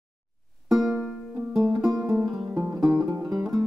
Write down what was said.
(no speech)